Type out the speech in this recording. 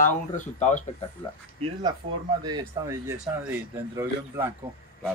Un resultado espectacular. Miren la forma de esta belleza de dendrobium blanco.